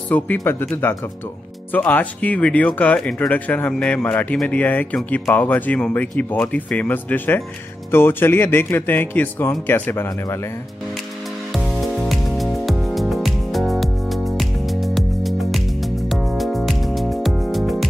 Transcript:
सोपी पद्धत दाखवतो। तो आज की वीडियो का इंट्रोडक्शन हमने मराठी में दिया है क्योंकि पाव भाजी मुंबई की बहुत ही फेमस डिश है। तो चलिए देख लेते हैं कि इसको हम कैसे बनाने वाले हैं।